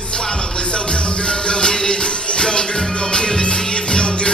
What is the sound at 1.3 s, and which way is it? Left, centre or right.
Music, left.